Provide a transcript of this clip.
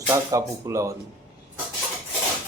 શાક કાપું ફુલાવરનું.